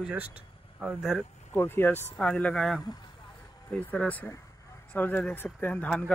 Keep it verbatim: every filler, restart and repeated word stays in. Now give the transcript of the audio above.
Just. और इधर coffee आज लगाया हूँ। तो इस तरह से सब जगह देख सकते हैं धान का।